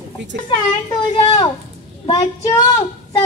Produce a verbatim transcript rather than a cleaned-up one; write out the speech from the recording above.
शांत हो जाओ बच्चों।